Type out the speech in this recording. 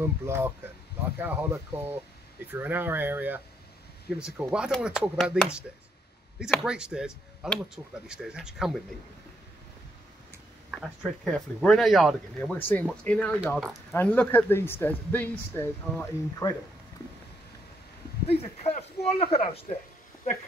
Block and like our Holocore. If you're in our area, give us a call. But I don't want to talk about these stairs. These are great stairs. I don't want to talk about these stairs. Actually, come with me. Let's tread carefully. We're in our yard again here. We're seeing what's in our yard. And look at these stairs. These stairs are incredible. These are curved. Well, look at those stairs. They're